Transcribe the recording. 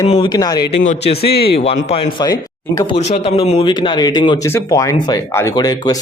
మూవీకి నా రేటింగ్ వచ్చేసి 1.5. ఇంకా పురుషోత్తముడు మూవీకి నా రేటింగ్ వచ్చేసి 0.5, అది కూడా ఎక్కువ.